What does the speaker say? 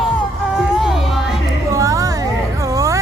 โอ้ยโอ้ย